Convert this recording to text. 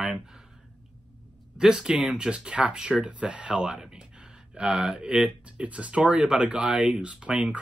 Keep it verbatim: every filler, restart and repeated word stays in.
This game just captured the hell out of me. Uh, it it's a story about a guy who's playing